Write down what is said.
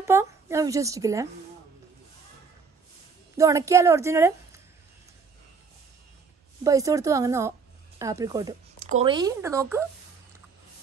അപ്പോൾ ഞാൻ വിശ്വസിച്ചിട്ടില്ല. ഇത് ഉണക്കിയാലും ഒറിജിനൽ പൈസ കൊടുത്ത് വാങ്ങുന്ന ആപ്രിക്കോട്ട് കുറേ ഉണ്ട് നോക്ക്.